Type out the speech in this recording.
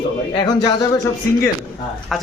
এখন যা যাবে সব সিঙ্গেল। হ্যাঁ। আচ্ছা।